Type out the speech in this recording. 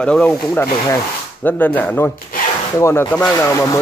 Ở đâu đâu cũng đặt được hàng, rất đơn giản thôi. Thế còn là các bác nào mà mới.